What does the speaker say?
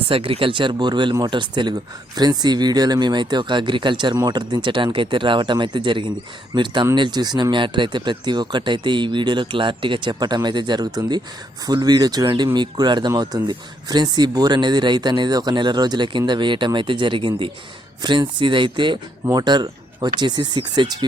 Agriculture borewell motors Telugu. Friends, ఈ వీడియోలో మేమైతే ఒక అగ్రికల్చర్ మోటార్ దించడానికి అయితే రావటం అయితే జరిగింది. మీరు తమ్నేల్ చూసిన మ్యాటర్ అయితే ప్రతి ఒక్కటైతే ఈ వీడియోలో క్లారిటీగా చెప్పటం అయితే జరుగుతుంది. ఫుల్ వీడియో చూడండి, మీకు కూడా అర్థమవుతుంది. ఫ్రెండ్స్, ఈ బోర్ అనేది రైతు అనేది ఒక నెల రోజుల కింద వేయటం అయితే జరిగింది. ఫ్రెండ్స్, ఇదైతే మోటార్ వచ్చేసి 6 HP.